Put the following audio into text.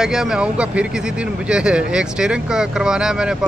गया, मैं आऊँगा फिर किसी दिन, मुझे एक स्टीयरिंग करवाना है मैंने।